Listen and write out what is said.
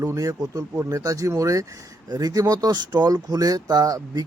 নিয়ে কোতুলপুর নেতাজি মোড়ে রীতিমতো স্টল খুলে তা।